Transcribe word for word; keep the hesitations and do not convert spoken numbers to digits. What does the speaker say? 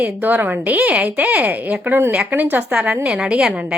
దూరం అండి. అయితే ఎక్కడ ఎక్కడి నుంచి వస్తారని నేను అడిగానండి.